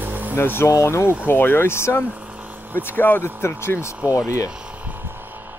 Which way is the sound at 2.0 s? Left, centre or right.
Right.